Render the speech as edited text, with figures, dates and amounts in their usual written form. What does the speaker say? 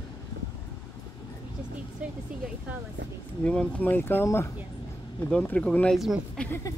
We just need, sir, to see your iqama, please. You want my iqama? Yes. You don't recognize me?